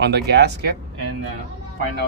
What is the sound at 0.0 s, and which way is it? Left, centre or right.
Speech, right.